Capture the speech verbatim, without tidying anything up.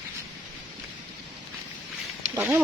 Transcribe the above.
ดอกงาม